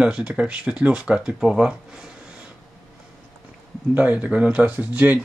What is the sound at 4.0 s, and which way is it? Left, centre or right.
Speech, centre.